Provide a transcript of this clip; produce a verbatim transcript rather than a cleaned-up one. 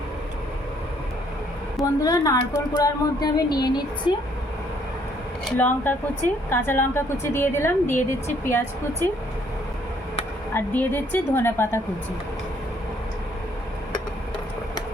বন্ধুরা, নারকোল কোড়ার মধ্যে আমি নিয়ে নিচ্ছি লঙ্কা কুচি, কাঁচা লঙ্কা কুচি দিয়ে দিলাম, দিয়ে দিচ্ছি পেঁয়াজ কুচি আর দিয়ে দিচ্ছি ধনে পাতা কুচি।